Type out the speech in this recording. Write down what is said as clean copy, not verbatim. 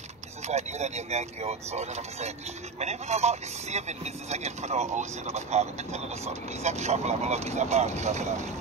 This is like the other day me I go out, so then I'm saying, I never know about the saving business again for the house, you know, because I tell you something, he's a traveler, I love, he's a born traveler.